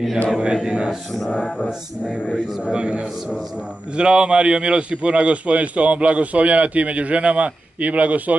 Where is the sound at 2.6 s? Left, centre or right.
Right.